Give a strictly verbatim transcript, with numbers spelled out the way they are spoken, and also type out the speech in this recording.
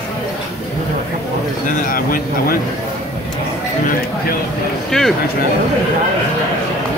And then I went, I went. Dude. Thanks, man.